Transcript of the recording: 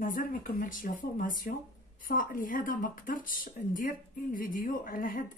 مازال ما كملتش la formation، فلهذا ما قدرتش ندير une vidéo على هاد.